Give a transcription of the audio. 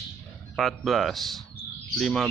14, 15.